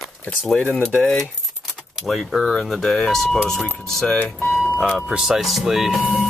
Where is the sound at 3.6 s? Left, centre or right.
Left.